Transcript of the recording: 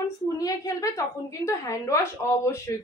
ফু নিয়ে খেলবে তখন কিন্তু হ্যান্ড ওয়াশ অবশ্যই।